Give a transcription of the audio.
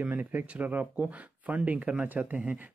Manufacturer आपको funding करना चाहते हैं।